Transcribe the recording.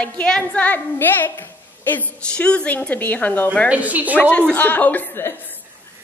Ganza Nick is choosing to be hungover. And she chose to post this.